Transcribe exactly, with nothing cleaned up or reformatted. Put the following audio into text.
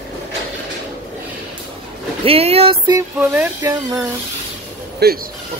Y yo sin poderte amar. Fixe.